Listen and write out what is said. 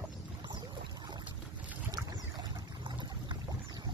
(no speech)